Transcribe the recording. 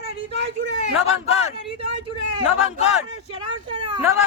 হৃদয় জুড়ে। নবাঙ্কর। হৃদয় জুড়ে। নবাঙ্কর। সেরা সেরা। নবাঙ্কর।